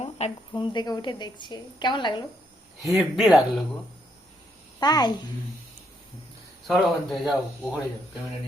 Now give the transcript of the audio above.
আর ঘুম থেকে উঠে দেখছি কেমন লাগলো? হেভি লাগলো গো। তাই? সরো ওখান থেকে, যাও ওখানে যাও, ক্যামেরা নিয়ে।